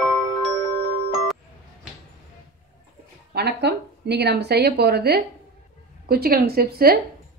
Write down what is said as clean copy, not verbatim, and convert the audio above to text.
வணக்கம். இன்றைக்கி நம்ம செய்ய போகிறது குச்சிக்கிழங்கு சிப்ஸு.